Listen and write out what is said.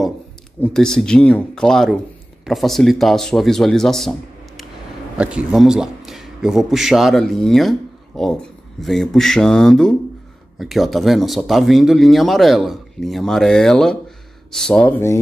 Um tecidinho claro para facilitar a sua visualização. Aqui, vamos lá. Eu vou puxar a linha, ó, venho puxando. Aqui, ó, tá vendo? Só tá vindo linha amarela. Linha amarela, só vem.